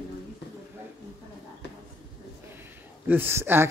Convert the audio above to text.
This